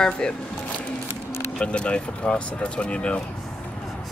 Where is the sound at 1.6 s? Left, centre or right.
Left.